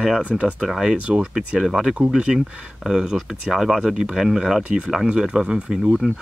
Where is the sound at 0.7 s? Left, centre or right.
Centre.